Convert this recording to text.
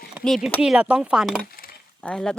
นี่พี่ๆเราต้องฟัน เรา